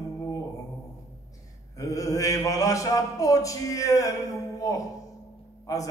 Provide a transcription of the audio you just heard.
E va lascià p' 'o cielo.